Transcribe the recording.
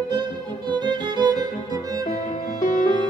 (no speech)